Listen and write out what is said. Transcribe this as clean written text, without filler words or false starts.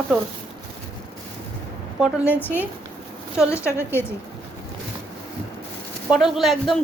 পটল নিয়েছি 40 টাকা কেজি। পটলগুলো একদম।